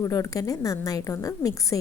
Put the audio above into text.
ചൂടോടുക്കന്നെ നന്നായിട്ടൊന്ന് മിക്സ്.